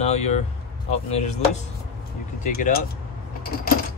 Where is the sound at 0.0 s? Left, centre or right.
Centre.